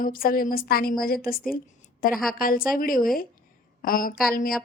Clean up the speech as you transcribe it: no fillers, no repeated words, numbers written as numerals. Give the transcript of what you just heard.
Hope सगळे मस्त आणि मजेत असतील. तर हा कालचा व्हिडिओ आहे. काल मी.